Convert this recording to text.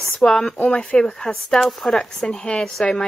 This one, all my Faber-Castell products in here, so my